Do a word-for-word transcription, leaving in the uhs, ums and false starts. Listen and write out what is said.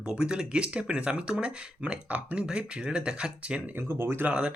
Bobby দেওলের guest appearance. আমি তো মানে মানে আপনি ভাই ট্রেলারে দেখাচ্ছেন এবং ববি দেওল আলাদা।